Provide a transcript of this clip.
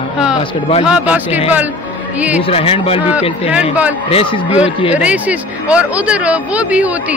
हाँ, बास्केटबॉल, हाँ, बास्केटबॉल, ये दूसरा हैंडबॉल भी खेलते हैं, हैंडबॉल, रेसेस भी होती है, रेसेस, और उधर वो भी होती।